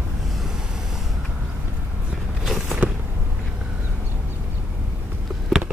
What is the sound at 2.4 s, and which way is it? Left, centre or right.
Walk, centre.